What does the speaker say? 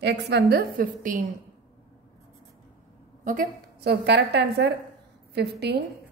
X வந்து 15. Okay, so correct answer 15.